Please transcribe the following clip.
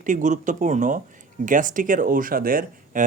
একটি গুরুত্বপূর্ণ গ্যাস্ট্রিকের ঔষধের।